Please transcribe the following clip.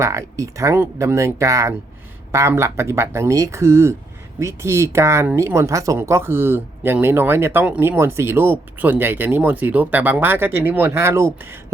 หลายอีกทั้งดำเนินการตามหลักปฏิบัติดังนี้คือ วิธีการนิมนต์พระสงฆ์ก็คืออย่างน้อยๆเนี่ยต้องนิมนต์4รูป ส่วนใหญ่จะนิมนต์4รูป แต่บางบ้านก็จะนิมนต์5รูป